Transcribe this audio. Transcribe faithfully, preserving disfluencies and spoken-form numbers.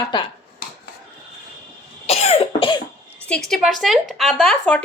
বাটা, sixty percent আদা, forty.